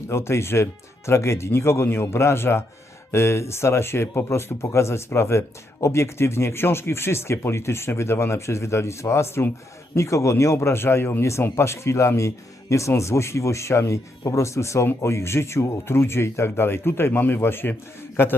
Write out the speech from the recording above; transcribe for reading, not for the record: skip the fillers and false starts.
O tejże tragedii. Nikogo nie obraża, stara się po prostu pokazać sprawę obiektywnie. Książki wszystkie polityczne wydawane przez wydawnictwo Astrum nikogo nie obrażają, nie są paszkwilami, nie są złośliwościami, po prostu są o ich życiu, o trudzie i tak dalej. Tutaj mamy właśnie